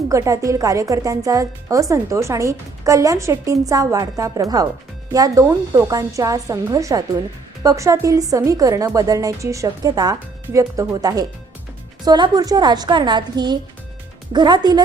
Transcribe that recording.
गटातील कार्यकर्त्यांचा असंतोष आणि कल्याण शेट्टींचा वाढता प्रभाव या दोन टोकांच्या संघर्षातून पक्षातील समीकरणं बदलण्याची शक्यता व्यक्त होत आहे. सोलापूरच्या राजकारणात ही घरातील.